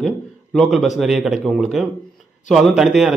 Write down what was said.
Local bus நிறைய கிடைக்கும் உங்களுக்கு. ஸோ அதுவும் தனித்தனியாக.